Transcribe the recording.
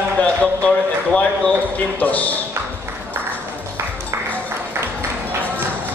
Dr. Eduardo Quintos.